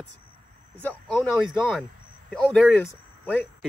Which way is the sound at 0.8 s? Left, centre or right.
Centre.